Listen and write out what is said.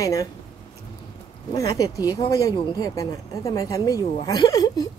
นะ มหาเศรษฐีเขาก็ยังอยู่กรุงเทพกันอะแล้วทำไมฉันไม่อยู่อะ